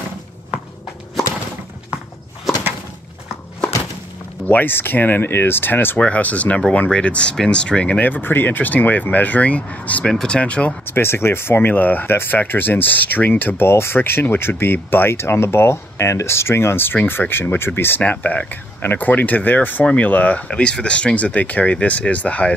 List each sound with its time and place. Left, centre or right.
4.5 s speech: left
5.9 s speech: left
8.1 s speech: left
10.0 s speech: centre
10.9 s speech: left
13.7 s speech: left